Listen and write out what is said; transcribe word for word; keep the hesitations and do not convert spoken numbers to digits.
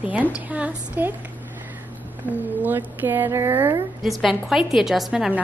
Fantastic. Look at her. It has been quite the adjustment. I'm not